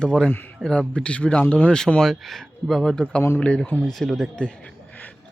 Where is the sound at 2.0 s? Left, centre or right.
Centre.